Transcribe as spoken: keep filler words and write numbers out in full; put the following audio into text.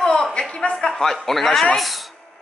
方焼きますか。はい、お願いします。